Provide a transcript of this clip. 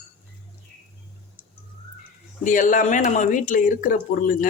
இது எல்லாமே நம்ம வீட்டில் இருக்கிற பொருளுங்க.